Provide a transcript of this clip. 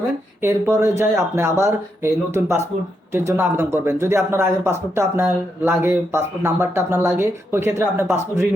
এরপরে যাই আপনি আবার এই নতুন পাসপোর্টের জন্য আবেদন করবেন। যদি আপনার আগের পাসপোর্টটা আপনার লাগে, পাসপোর্ট নাম্বারটা আপনার লাগে, ওই ক্ষেত্রে আপনার পাসপোর্ট।